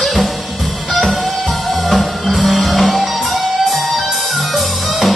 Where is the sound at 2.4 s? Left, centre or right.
Centre.